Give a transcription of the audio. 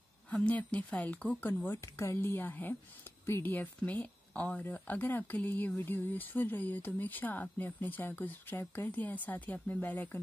हमने अपनी फाइल को कन्वर्ट कर लिया है PDF में। और अगर आपके लिए ये वीडियो यूज़फुल रही हो तो मेक श्योर आपने अपने चैनल को सब्सक्राइब कर दिया है, साथ ही आपने बेल आइकन।